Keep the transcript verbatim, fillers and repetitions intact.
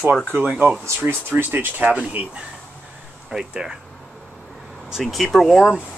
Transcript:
Water cooling. Oh, the three, three-stage cabin heat right there. So you can keep her warm.